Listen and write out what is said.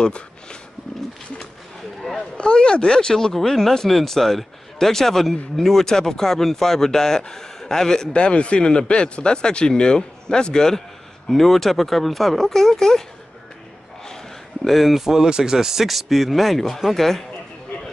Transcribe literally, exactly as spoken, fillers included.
Look. Oh yeah, they actually look really nice on the inside. They actually have a newer type of carbon fiber that I haven't, that I haven't seen in a bit, so that's actually new. That's good. Newer type of carbon fiber. Okay, okay. And for what it looks like it's a six-speed manual. Okay.